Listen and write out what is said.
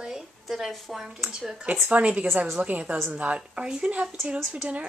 That I've formed into a cup. It's funny because I was looking at those and thought, are you going to have potatoes for dinner?